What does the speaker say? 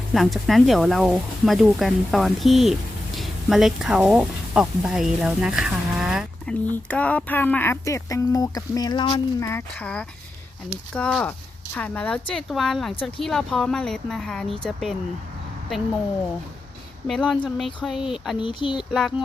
หลังจากนั้นเดี๋ยวเรามาดูกันตอนที่ เมล็ดเขาออกใบแล้วนะคะ อันนี้ก็พามาอัปเดตแตงโมกับเมลอนนะคะ อันนี้ก็ผ่านมาแล้ว 7 วันหลังจากที่เราเพาะเมล็ดนะคะอันนี้จะเป็นแตงโม เมลอนจะไม่ค่อย อันนี้ที่รากง